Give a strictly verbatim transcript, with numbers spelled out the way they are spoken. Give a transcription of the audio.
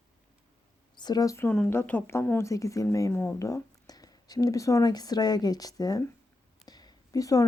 Sıra sonunda toplam on sekiz ilmeğim oldu. Şimdi bir sonraki sıraya geçtim. Bir sonraki